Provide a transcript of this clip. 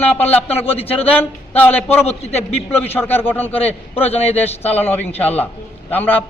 না পারলে আপনারা গদি ছেড়ে দেন, তাহলে পরবর্তীতে বিপ্লবী সরকার গঠন করে প্রয়োজনে এই দেশ চালানো হবে ইনশাআল্লাহ। আমরা।